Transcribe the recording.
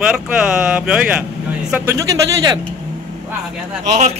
Club, yoi nggak? Tunjukin bajunya, Jan. Wah, kelihatan. Oke.